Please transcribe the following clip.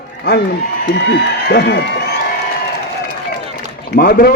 आणि तुमची दहा. माधव.